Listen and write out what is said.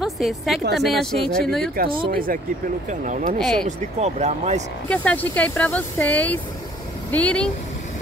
Você segue também a gente no YouTube. Aqui pelo canal. Nós não somos de cobrar, mas fica essa dica aí pra vocês virem.